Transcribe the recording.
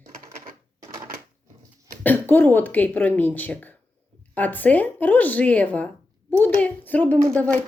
Короткий промінчик. А це рожева. Буде, зробимо давайте.